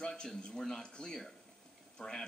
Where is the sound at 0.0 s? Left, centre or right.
Centre.